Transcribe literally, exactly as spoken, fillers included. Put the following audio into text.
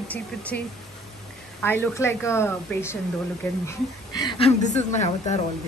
Pretty, pretty. I look like a patient though, look at me. This is my avatar always.